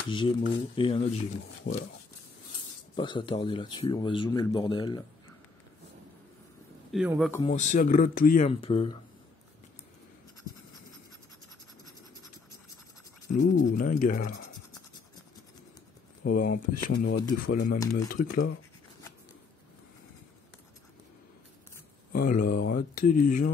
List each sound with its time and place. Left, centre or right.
0.1 s speech: centre
3.0 s speech: centre
6.9 s a man's voice: centre
7.5 s speech: left
13.3 s speech: left
16.3 s speech: left
22.2 s speech: left